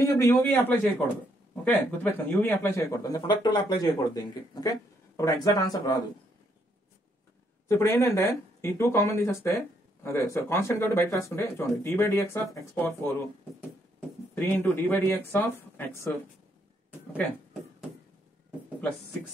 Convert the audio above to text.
ఇప్పుడు UV apply చేయకూడదు. Okay, గుర్తుపెట్టుకోండి, యూవీ అప్లై చేయకూడదు, అంటే product rule apply చేయకూడదు దీనికి. ఓకే, అప్పుడు ఎగ్జాక్ట్ ఆన్సర్ రాదు. సో ఇప్పుడు ఏంటంటే ఈ 2 కామన్ తీసేస్తే అదే, సో కాన్స్టెంట్ కాబట్టి బయట రాసుకుంటే చూడండి, d by dx of x power 4 3 into d by dx of x, okay, plus 6.